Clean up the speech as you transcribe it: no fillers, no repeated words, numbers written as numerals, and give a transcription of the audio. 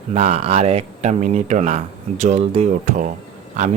না, আর একটা মিনিটও না, জলদি ওঠো। আমি।